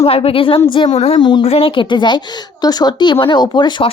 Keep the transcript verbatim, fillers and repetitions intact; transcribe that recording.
ভয় পেয়ে গেছিলাম যে মনে হয় মুন্ডুটা না কেটে যায়। তো সত্যি মানে ওপরে।